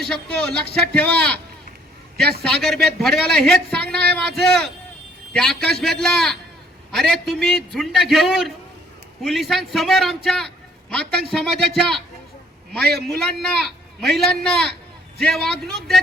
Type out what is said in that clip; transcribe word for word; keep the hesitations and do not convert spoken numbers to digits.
शकतो. लक्षात ठेवा, त्या सागरबेद भडव्याला हेच सांगणं आहे माझं, त्या आकाशबेदला, अरे तुम्ही झुंड घेऊन पोलिसांसमोर आमच्या मातंग समाजाच्या मै- मुलांना, महिलांना जे वागणूक देत.